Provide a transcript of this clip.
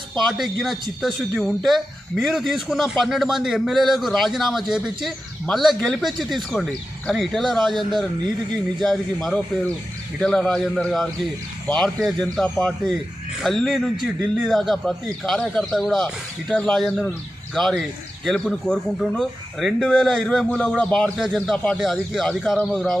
పార్టీకి చిత్తశుద్ధి ఉంటే మీరు తీసుకున్న 12 మంది ఎమ్మెల్యేలకు రాజీనామా చేపించి మళ్ళీ గెలిపించి తీసుకోండి. కానీ ఈటెల రాజేందర్ నీతికి నిజాయితీకి మరో పేరు ఈటెల రాజేందర్ గారికి భారతీయ జనతా పార్టీ గల్లీ నుంచి ఢిల్లీ దాకా ప్రతి కార్యకర్త కూడా ఈటెల రాజేందర్ గారి గెలుపును కోరుకుంటుండ్రు. 2023లో కూడా భారతీయ జనతా పార్టీ అధికారంలోకి రావాలి.